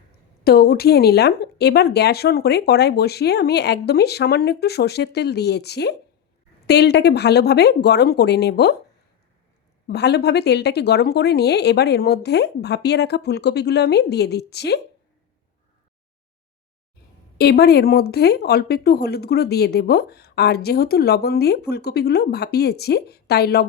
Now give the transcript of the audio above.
তো উঠিয়ে নিলাম। এবার গ্যাস অন করে কড়াই বসিয়ে আমি একদমই সামান্য একটু সর্ষের তেল দিয়েছি। তেলটাকে ভালোভাবে গরম করে নেব। ভালোভাবে তেলটাকে গরম করে নিয়ে এবার এর মধ্যে ভাপিয়ে রাখা ফুলকপিগুলো আমি দিয়ে দিচ্ছি। এবার এর মধ্যে অল্প একটু হলুদ গুঁড়ো দিয়ে দেব। আর যেহেতু লবণ দিয়ে ফুলকপিগুলো ভাপিয়েছি, তাই লবণ।